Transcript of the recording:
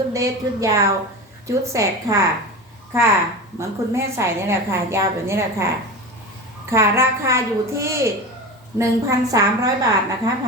ดเดรสชุดยาว ชุดแสกค่ะ ค่ะ เหมือนคุณแม่ใส่นี่แหละค่ะ ยาวแบบนี้แหละค่ะ ค่ะ ราคาอยู่ที่ 1,300 บาทนะคะ